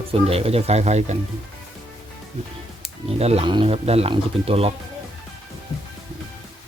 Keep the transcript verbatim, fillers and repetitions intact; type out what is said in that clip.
ส่วนใหญ่ก็จะคล้ายๆกัน นี่ด้านหลังนะครับ ด้านหลังจะเป็นตัวล็อก